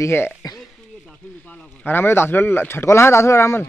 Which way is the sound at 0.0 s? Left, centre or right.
Left.